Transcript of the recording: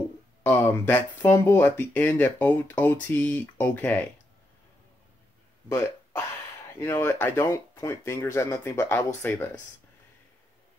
That fumble at the end at OT, okay. But, you know what? I don't point fingers at nothing, but I will say this.